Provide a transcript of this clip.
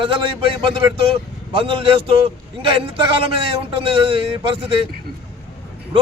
ప్రజలను ఇబ్బంది పెడుతూ బందులు చేస్తూ ఇంకా ఎంతకాలం ఇది ఉంటుంది ఈ పరిస్థితి? ఇప్పుడు.